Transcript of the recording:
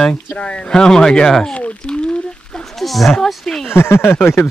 Oh my gosh. Oh, dude, that's disgusting. Look at